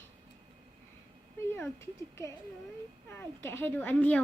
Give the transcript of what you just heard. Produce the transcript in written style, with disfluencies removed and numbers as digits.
ไม่อยากที่จะแกะเลยแกะให้ดูอันเดียว